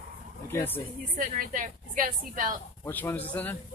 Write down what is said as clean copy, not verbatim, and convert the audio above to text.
I can't see. He's sitting right there. He's got a seatbelt. Which one is he sitting in?